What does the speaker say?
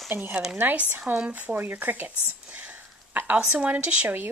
And you have a nice home for your Cricuts. I also wanted to show you